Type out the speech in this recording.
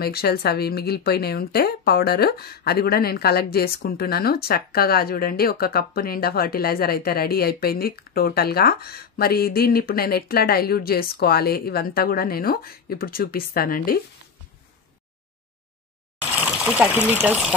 Eggshells అవి మిగిలిపోయినాయి ఉంటే powder అది కూడా నేను కలెక్ట్ చేసుకుంటున్నాను. చక్కగా చూడండి, ఒక కప్పు నిండా ఫర్టిలైజర్ అయితే రెడీ అయిపోయింది టోటల్గా. మరి దీన్ని ఇప్పుడు నేను ఎట్లా డైల్యూట్ చేసుకోవాలి ఇవంతా కూడా నేను ఇప్పుడు చూపిస్తానండి. 30 లీటర్స్.